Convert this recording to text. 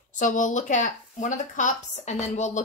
So we'll look at one of the cups and then we'll look